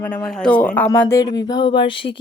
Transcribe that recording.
মানে আমার তো আমাদের বিবাহবার্ষিকী।